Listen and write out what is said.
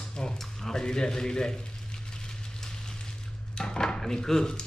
โอ้ไปเรื่อยๆไปเรื่อย อันนี้คือ